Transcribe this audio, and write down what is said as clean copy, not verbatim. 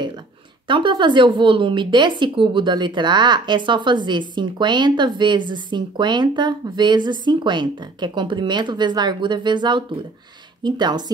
Então, para fazer o volume desse cubo da letra A, é só fazer 50 vezes 50 vezes 50, que é comprimento vezes largura vezes altura. Então,